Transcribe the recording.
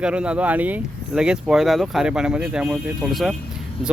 करून आलो आणि लगेच पोहायला आलो खारे पाण्यामध्ये, त्यामुळे ते थोडंसं.